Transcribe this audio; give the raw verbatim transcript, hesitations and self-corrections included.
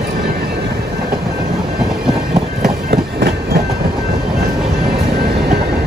(no speech)